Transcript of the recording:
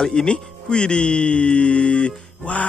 Kali ini, widih. Wah.